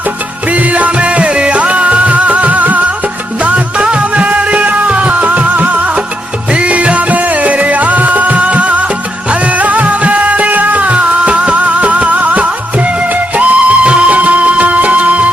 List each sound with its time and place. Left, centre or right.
0.5 s music: right
3.4 s music: right